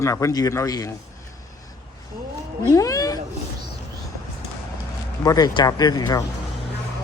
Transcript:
น่ะเพิ่นยืนเอาเอง บ่ได้จับเด้นี่ครับ